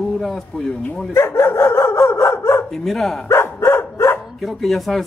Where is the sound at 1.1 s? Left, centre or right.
Left.